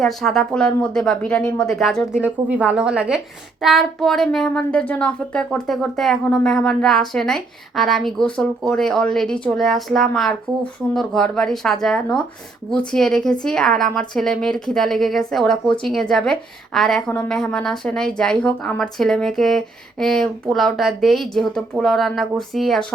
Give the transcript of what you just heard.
আর সাদা পোলাওয়ের মধ্যে বা বিরিয়ানির মধ্যে গাজর দিলে খুবই ভালো লাগে। তারপরে মেহমানদের জন্য অপেক্ষা করতে করতে এখনও মেহমানরা আসে নাই। আর আমি গোসল করে অলরেডি চলে আসলাম। আর খুব সুন্দর ঘর বাড়ি সাজানো গুছিয়ে রেখেছি। আর আমার ছেলে মেয়ের খিদা লেগে গেছে, ওরা কোচিংয়ে যাবে, আর এখনও মেহমান আসে নাই। যাই হোক, আমার ছেলে মেয়েকে পোলাওটা দেই, যেহেতু পোলাও রান্না করছি আর।